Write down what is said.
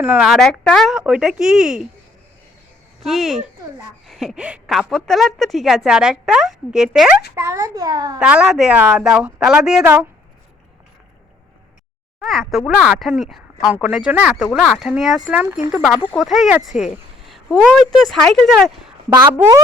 আর একটা ওইটা কি? কি কাপড় তোলার তো ঠিক আছে, আর একটা গেটে তালা দেয়া। তালা দেয়া। দাও, তালা দিয়ে দাও। এতগুলো আঠা নিয়ে অঙ্কনের জন্য এতগুলো আঠা নিয়ে আসলাম, কিন্তু বাবু কোথায় গেছে? ওই তো সাইকেল চালা। বাবু।